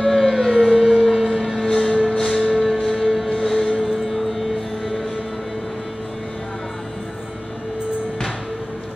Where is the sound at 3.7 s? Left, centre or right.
Centre.